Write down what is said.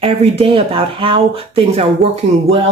every day about how things are working well.